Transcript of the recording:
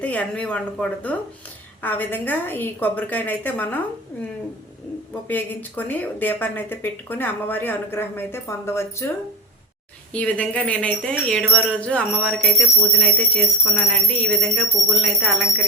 N V వండకూడదు. ఆ విధంగా ఈ కొబ్బరికాయనైతే మనం ఉపయోగించుకొని దీపాన్ని అయితే పెట్టుకొని అమ్మవారి అనుగ్రహం అయితే పొందవచ్చు. ఈ విధంగా నేనైతే 7వ రోజు అమ్మవారికి అయితే పూజనైతే చేసుకున్నానండి. ఈ విధంగా పువ్వులను అయితే.